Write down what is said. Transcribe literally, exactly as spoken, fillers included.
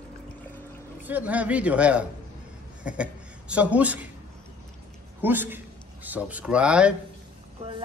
Når du ser den her video her, så husk, husk, subscribe.